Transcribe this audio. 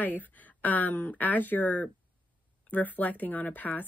Life, as you're reflecting on a past